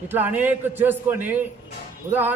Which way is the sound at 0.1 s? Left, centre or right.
Centre.